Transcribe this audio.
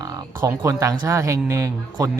ของคนต่างชาติแห่งหนึ่งคน